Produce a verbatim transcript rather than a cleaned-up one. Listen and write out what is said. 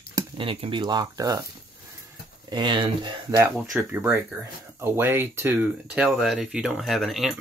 and it can be locked up, and that will trip your breaker. A way to tell that if you don't have an amp